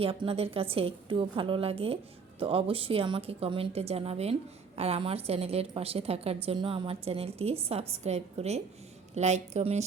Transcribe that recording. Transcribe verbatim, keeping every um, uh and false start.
আপনাদের কাছে একটুও ভালো লাগে তো অবশ্যই আমাকে কমেন্টে জানাবেন। আর আমার চ্যানেলের পাশে থাকার জন্য আমার চ্যানেলটি সাবস্ক্রাইব করে লাইক, কমেন্ট।